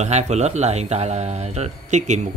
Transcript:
Plus là hiện tại là rất tiết kiệm.